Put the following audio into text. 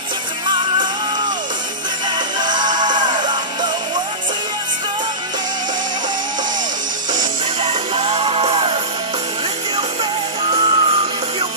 Tomorrow, live and learn from the words of yesterday. Live and learn. If you fail, if you.